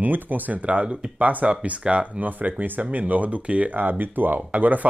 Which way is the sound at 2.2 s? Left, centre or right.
Right.